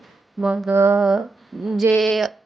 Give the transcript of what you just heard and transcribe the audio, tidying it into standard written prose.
मग जे.